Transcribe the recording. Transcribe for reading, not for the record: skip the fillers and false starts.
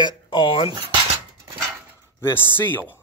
On this seal.